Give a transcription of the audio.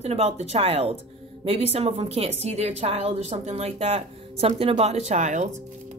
About the child. Maybe some of them can't see their child or something like that. Something about a child.